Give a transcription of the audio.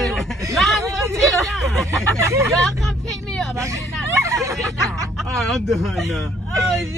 Lonzo, sit down. Y'all come pick me up. I'm getting out the car right now. All right, I'm done now. Oh,